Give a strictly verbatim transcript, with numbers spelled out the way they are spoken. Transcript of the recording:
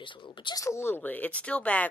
Just a little bit, just a little bit. It's still back.